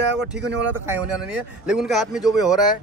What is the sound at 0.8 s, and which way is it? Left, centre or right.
Speech, centre.